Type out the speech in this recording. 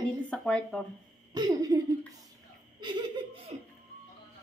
Dito sa kwarto.